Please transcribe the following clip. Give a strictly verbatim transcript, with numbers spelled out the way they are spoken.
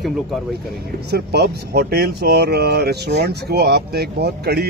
हम लोग कार्रवाई करेंगे। Sir, pubs, hotels और रेस्टोरेंट्स को आपने एक बहुत कड़ी।